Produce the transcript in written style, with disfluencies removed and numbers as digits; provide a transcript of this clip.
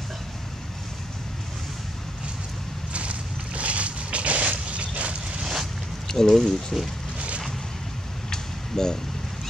អាឡូ ជំរាបសួរបាទ។